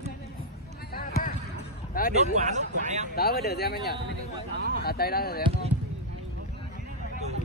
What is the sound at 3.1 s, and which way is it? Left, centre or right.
Speech, left.